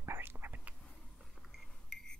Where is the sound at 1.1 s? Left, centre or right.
Centre.